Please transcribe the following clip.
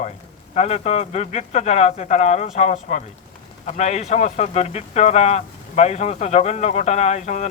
হয়, তাহলে তো দুর্বৃত্ত যারা আছে তারা আরও সাহস পাবে। আপনার এই সমস্ত দুর্বৃত্তরা বা এই সমস্ত জঘন্য ঘটনা, এই সমস্ত।